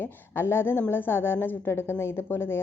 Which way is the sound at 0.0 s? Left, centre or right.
Left.